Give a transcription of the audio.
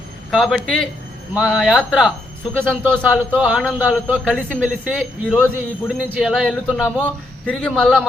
కాబట్టి మా యాత్ర సుఖ సంతోషాలతో ఆనందాలతో కలిసిమెలిసి ఈరోజు ఈ గుడి నుంచి ఎలా వెళ్తున్నామో తిరిగి మళ్ళా.